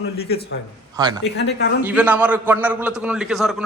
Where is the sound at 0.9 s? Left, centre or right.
Centre.